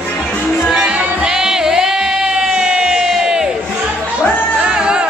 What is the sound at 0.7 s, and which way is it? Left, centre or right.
Music, centre.